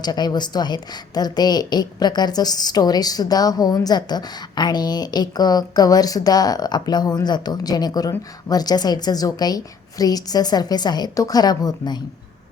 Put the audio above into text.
काही वस्तू आहेत, तर ते एक प्रकारचं स्टोरेजसुद्धा होऊन जातं आणि एक कवरसुद्धा आपला होऊन जातो, जेणेकरून वरच्या साईडचा जो काही फ्रीजचा सरफेस आहे तो खराब होत नाही.